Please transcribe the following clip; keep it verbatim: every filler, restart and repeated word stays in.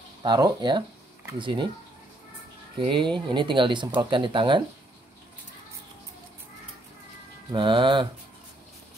Taruh ya di sini. Oke, ini tinggal disemprotkan di tangan. Nah.